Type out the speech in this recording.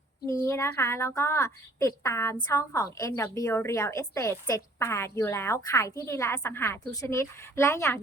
นี้นะคะ แล้วก็ติดตามช่องของ NW Real Estate 78 อยู่แล้ว ขายที่ดินและอสังหาทุกชนิด และอยาก